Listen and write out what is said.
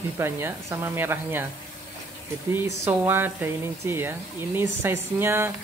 Lebih banyak sama merahnya. Jadi Showa Dainichi ya. Ini size-nya